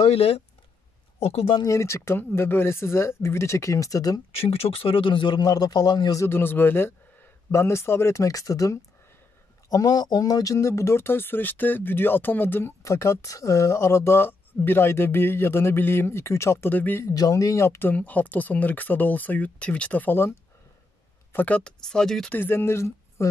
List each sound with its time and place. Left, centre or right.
1.7 s speech: left
4.9 s a man's voice: left
6.1 s speech: left
16.7 s speech: left
17.0 s speech: left
17.9 s speech: centre
22.3 s speech: left